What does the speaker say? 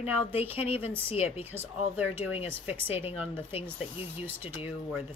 Now they can't even see it because all they're doing is fixating on the things that you used to do or the